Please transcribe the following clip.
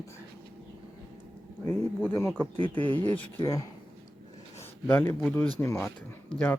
І будемо коптити яєчки. Далі буду знімати. Дякую.